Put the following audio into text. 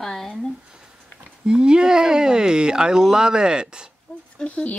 Fun. Yay! I love it. That's cute.